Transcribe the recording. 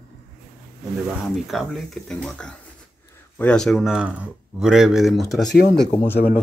Donde baja mi cable que tengo acá. Voy a hacer una breve demostración de cómo se ven los